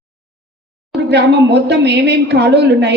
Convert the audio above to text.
గ్రామం మొత్తం ఏమేం కాలువలు ఉన్నాయి?